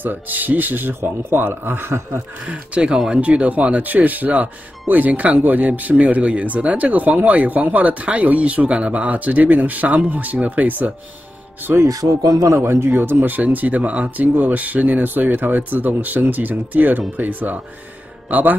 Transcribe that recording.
色其实是黄化了啊！这款玩具的话呢，确实啊，我以前看过，是没有这个颜色，但这个黄化也黄化的太有艺术感了吧啊！直接变成沙漠型的配色。所以说，官方的玩具有这么神奇的吗？啊，经过个10年的岁月，它会自动升级成第二种配色啊。好吧。